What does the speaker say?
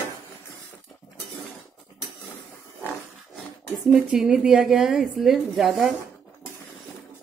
इसमें चीनी दिया गया है इसलिए ज़्यादा।